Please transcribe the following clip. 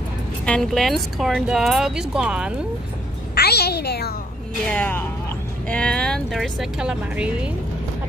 And Glenn's corn dog is gone. I ate it all. Yeah. And there's a calamari.